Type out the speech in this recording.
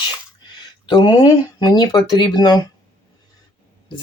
Тому мені потрібно.